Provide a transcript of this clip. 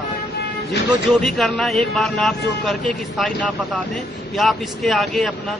जिनको जो भी करना है एक बार नाप जोख करके एक स्थायी नाप बता दें कि आप इसके आगे अपना।